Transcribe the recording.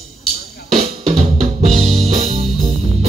(no speech)